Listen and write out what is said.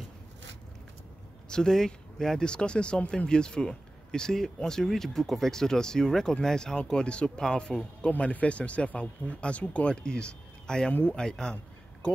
Today, we are discussing something beautiful. You see, once you read the book of Exodus, you recognize how God is so powerful. God manifests himself as who God is. I am who I am. God